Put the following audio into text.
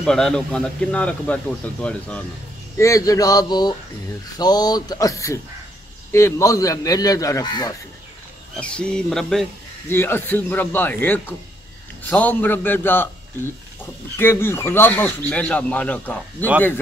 بڑا لوکاں دا۔ کنا رقبہ ٹوٹل تہاڈے حساب نال؟ ایہہ جناب 180، ایہہ موضع میلے دا رقبہ سی۔ 80 مربعے؟ جی، 80 مربع اک، 100 مربعے دا کے بی خدا بخش میلہ مالک آ، جیہدے۔